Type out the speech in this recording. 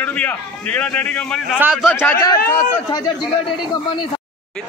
रुपया जिगरा trading company. 766, 766 Jigra trading company.